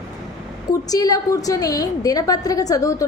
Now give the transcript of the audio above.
కుర్చీలో కూర్చుని దినపత్రిక చదువుతు.